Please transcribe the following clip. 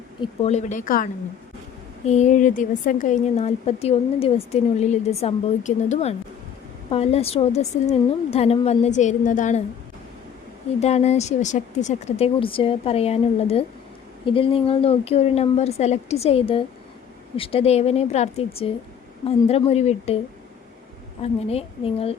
ഇപ്പോൾ ഇവിടെ കാണുന്നു. 7 ദിവസം കഴിഞ്ഞ് 41 ദിവസത്തിനുള്ളിൽ ഇത് സംഭവിക്കുന്നതുമാണ്. പല സ്രോതസ്സിൽ നിന്നും ധനം വന്നു ചേരുന്നതാണ്. ഇതാണ് ശിവശക്തി ചക്രത്തെക്കുറിച്ച് പറയാനുള്ളത്. ഇതിൽ നിങ്ങൾ നോക്കി ഒരു നമ്പർ സെലക്ട് ചെയ്ത് ഇഷ്ടദേവനെ പ്രാർത്ഥിച്ച് മന്ത്രമുരുവിട്ട് അങ്ങനെ നിങ്ങൾ.